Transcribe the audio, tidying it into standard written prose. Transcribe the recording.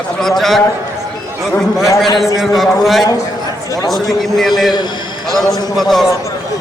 রাজ্জাক, রফিক ভাই, panel mayor বাবু ভাই, motor শ্রমিক ইউনিয়নের সাধারণ সম্পাদক।